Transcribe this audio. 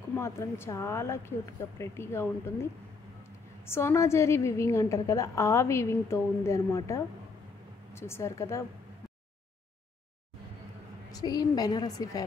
మాత్రం చాలా క్యూట్గా ప్రెటీగా ఉంటుంది. సోనాజరీ వీవింగ్ అంటారు కదా, ఆ వీవింగ్తో ఉంది అనమాట. చూసారు కదా, సేమ్ బెనారసీ.